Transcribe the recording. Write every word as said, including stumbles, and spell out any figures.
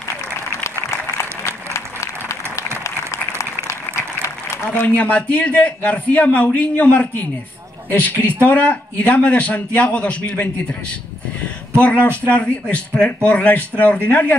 A doña Matilde García Mauriño Martínez, escritora y Dama de Santiago dos mil veintitrés, por la, por la extraordinaria.